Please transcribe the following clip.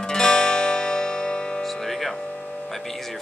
So there you go. Might be easier.